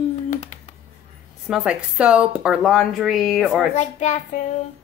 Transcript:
Smells like soap or laundry or... Smells like bathroom.